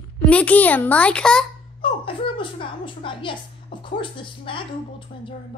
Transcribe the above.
Mickey and Micah? Oh, I almost forgot. Yes, of course the Slaghoople twins are invited.